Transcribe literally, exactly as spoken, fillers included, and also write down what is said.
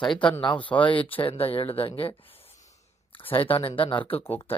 ಸೈತಾನ್ ನಾವು ಸ್ವ ಇಚ್ಛೆಯಿಂದ ಹೇಳ್ದಂಗೆ ಸೈತಾನಿಂದ ನರ್ಕಕ್ಕೆ ಹೋಗ್ತಾ.